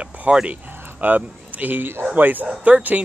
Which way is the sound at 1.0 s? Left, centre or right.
Right.